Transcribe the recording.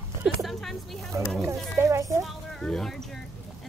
Sometimes we have I don't Stay right here? Smaller or larger.